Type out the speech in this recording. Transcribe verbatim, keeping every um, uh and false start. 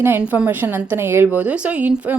Information ಅಂತಲೇ ಹೇಳ್ಬೋದು. So ಇನ್ಫ.